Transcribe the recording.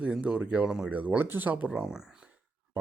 எந்த ஒரு கேவலமும் கிடையாது. உழைச்சி சாப்பிட்றான் அவன்.